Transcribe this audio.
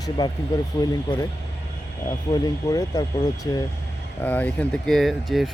Berthing করে, fuelling করে তারপর হচ্ছে এখান থেকে যে।